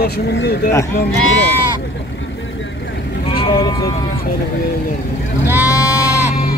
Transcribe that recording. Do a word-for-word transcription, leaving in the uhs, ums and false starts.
Şimdi dəyərləndirirəm. İki aylıq, üç aylıq verirlər.